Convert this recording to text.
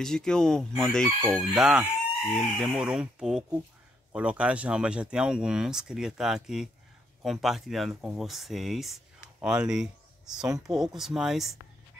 Desde que eu mandei podar, ele demorou um pouco colocar a jamba. Já tem alguns, queria estar aqui compartilhando com vocês. Olha ali, são poucos, mas